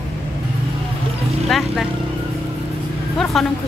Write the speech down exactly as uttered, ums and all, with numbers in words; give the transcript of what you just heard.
به به، برو خانم.